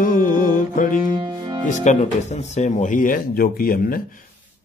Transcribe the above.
खड़ी। इसका notation same वही है जो कि हमने।